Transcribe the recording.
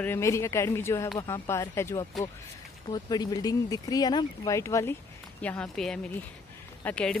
मेरी एकेडमी जो है वहाँ पार है, जो आपको बहुत बड़ी बिल्डिंग दिख रही है ना वाइट वाली, यहाँ पे है मेरी एकेडमी।